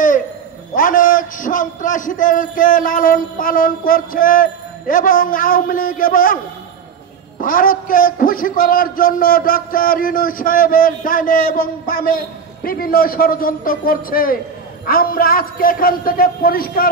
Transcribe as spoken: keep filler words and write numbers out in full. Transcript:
অনেক সন্ত্রাসীদেরকে লালন পালন করছে এবং আওয়ামী লীগ এবং ভারতকে খুশি করার জন্য ডক্টর ইউনূস সাহেবের ডাইনে এবং বামে বিভিন্ন ষড়যন্ত্র করছে। আমরা আজকে এখান থেকে পরিষ্কার।